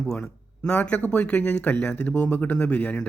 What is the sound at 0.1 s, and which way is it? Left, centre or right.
Speech, centre.